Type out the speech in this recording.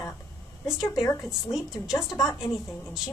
Up. Mr. Bear could sleep through just about anything, and she